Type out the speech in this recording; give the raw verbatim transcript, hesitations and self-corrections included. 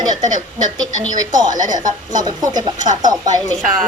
เดี๋ยวแต่เดี๋ยวเดี๋ยวติดอันนี้ไว้ก่อนแล้วเดี๋ยวแบบเราไปพูดกันแบบ part ต่อไปเลย ใช่